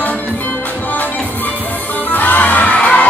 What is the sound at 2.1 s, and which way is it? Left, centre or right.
Music, left.